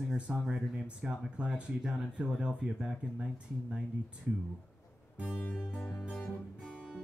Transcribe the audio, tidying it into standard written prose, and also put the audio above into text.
Singer-songwriter named Scott McClatchy down in Philadelphia back in 1992.